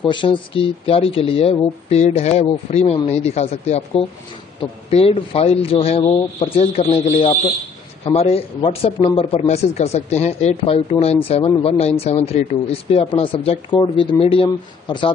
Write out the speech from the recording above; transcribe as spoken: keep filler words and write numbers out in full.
Questions की तैयारी के लिए, वो पेड है, वो फ्री में हम नहीं दिखा सकते आपको। तो पेड फाइल जो है वो परचेज करने के लिए आप हमारे व्हाट्सएप नंबर पर मैसेज कर सकते हैं eight five two nine seven one nine seven three two. इस पर अपना subject code with medium और साथ।